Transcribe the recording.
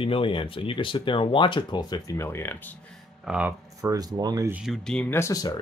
Milliamps, and you can sit there and watch it pull 50 milliamps for as long as you deem necessary.